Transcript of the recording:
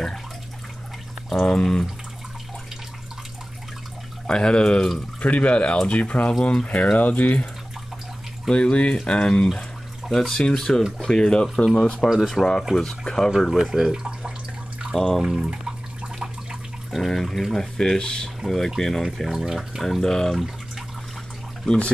I had a pretty bad algae problem, hair algae, lately, and that seems to have cleared up for the most part. This rock was covered with it. And here's my fish. They like being on camera. And you can see